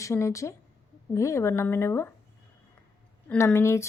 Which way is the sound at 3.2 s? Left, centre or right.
Centre.